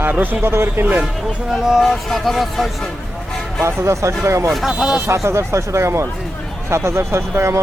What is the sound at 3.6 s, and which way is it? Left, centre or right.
Speech, right.